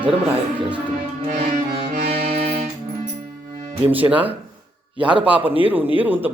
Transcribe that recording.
ಧರ್ಮರಾಯ ಕೇಳಿಸ್ತು. ಭೀಮಸೇನ, ಯಾರು ಪಾಪ ನೀರು ನೀರು ಅಂತ.